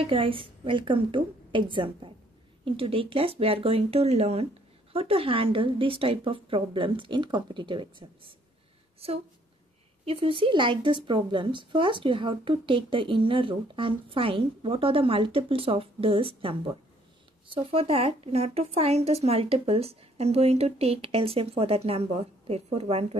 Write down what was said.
Guys, welcome to ExamPad. In today's class, we are going to learn how to handle this type of problems in competitive exams. So, if you see like these problems, first you have to take the inner root and find what are the multiples of this number. So for that, in order to find these multiples, I'm going to take LCM for that number. Therefore, 120.